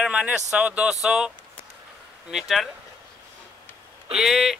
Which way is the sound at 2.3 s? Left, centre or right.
Centre.